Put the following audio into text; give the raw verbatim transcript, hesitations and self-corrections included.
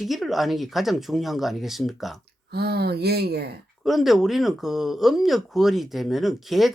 시기를 아는 게 가장 중요한 거 아니겠습니까? 아, 예, 예. 그런데 우리는 그 음력 구월이 되면은 개.